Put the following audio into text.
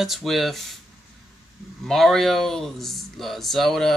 With Mario, Zelda.